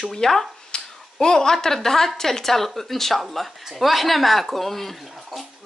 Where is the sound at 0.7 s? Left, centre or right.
Left.